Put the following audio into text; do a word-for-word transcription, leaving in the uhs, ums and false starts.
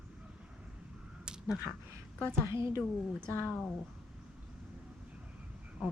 นะคะ ก็จะให้ดูเจ้า